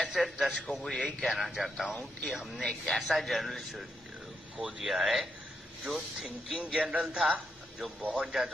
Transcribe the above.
सिर्फ दर्शकों को यही कहना चाहता हूं कि हमने एक ऐसा जनरल खो दिया है जो थिंकिंग जनरल था, जो बहुत ज्यादा।